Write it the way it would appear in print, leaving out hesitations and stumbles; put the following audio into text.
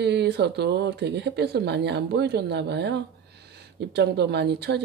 여기서도 되게 햇빛을 많이 안 보여줬나 봐요. 잎장도 많이 처져.